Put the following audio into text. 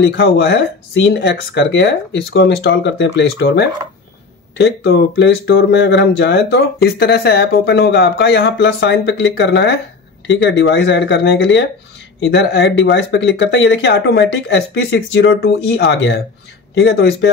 लिखा हुआ है सीन एक्स करके है, इसको हम इंस्टॉल करते हैं प्ले स्टोर में। ठीक, तो प्ले स्टोर में अगर हम जाएं तो इस तरह से ऐप ओपन होगा आपका। यहाँ प्लस साइन पे क्लिक करना है, ठीक है, डिवाइस ऐड करने के लिए इधर ऐड डिवाइस पे क्लिक करते हैं। ये देखिए automatic SP602E आ गया है। ठीक है, तो इस पे।